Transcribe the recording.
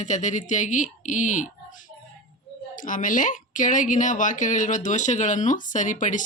ಅದೇ ರೀತಿಯಾಗಿ ಇ. ಆಮೇಲೆ ಕೆಳಗಿನ ವಾಕ್ಯಗಳಿರುವ ದೋಷಗಳನ್ನು ಸರಿಪಡಿಸಿ.